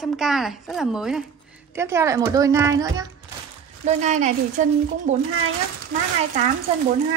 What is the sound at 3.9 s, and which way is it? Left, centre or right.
A woman's voice, right.